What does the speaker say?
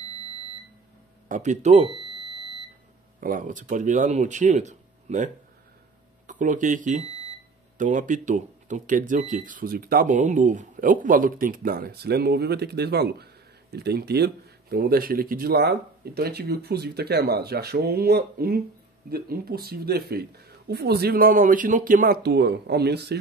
Apitou. Olha lá, você pode ver lá no multímetro, né? Eu coloquei aqui. Então apitou. Então quer dizer o quê? Que esse fusível tá bom, é um novo. É o valor que tem que dar, né? Se ele é novo, ele vai ter que dar esse valor. Ele tá inteiro. Então vou deixar ele aqui de lado. Então a gente viu que o fusível tá queimado. Já achou um possível defeito. O fusível normalmente não queima à toa, ao menos que seja.